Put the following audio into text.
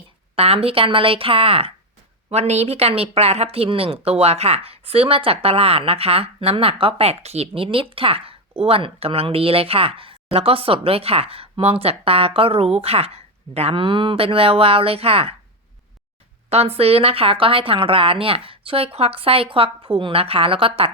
ตามพี่กันมาเลยค่ะ วันนี้พี่กันมีปลาทับทิม1ตัวค่ะ ซื้อมาจากตลาดนะคะ น้ำหนักก็8ขีดนิดๆค่ะ อ้วนกำลังดีเลยค่ะ แล้วก็สดด้วยค่ะ มองจากตาก็รู้ค่ะดำเป็นแวววาวเลยค่ะ ตอนซื้อนะคะก็ให้ทางร้านเนี่ยช่วยควักไส้ควักพุงนะคะ แล้วก็ตัด